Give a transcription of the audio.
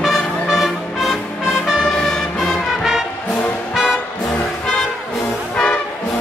(no speech)